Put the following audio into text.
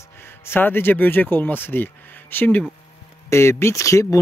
Sadece böcek olması değil. Şimdi bitki.